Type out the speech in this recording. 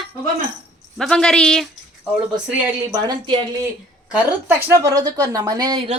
ಬಾ ಬಂಗಾರಿ. ಅವಳು ಬಸ್ರಿ ಆಗ್ಲಿ ಬಾಣಂತಿ ಆಗ್ಲಿ ಕರೆದ ತಕ್ಷಣ ಬರೋದಕ್ಕೂ ನಮ್ಮ ಮನೆ ಇರೋ.